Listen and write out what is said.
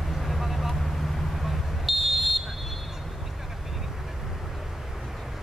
Lewa, lewa.